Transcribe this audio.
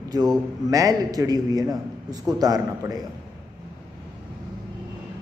जो मैल चढ़ी हुई है ना, उसको उतारना पड़ेगा।